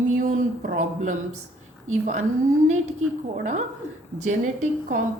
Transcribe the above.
Immune problems, ఇవన్నిటికీ కూడా genetic.